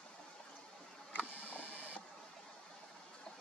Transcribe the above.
(no speech)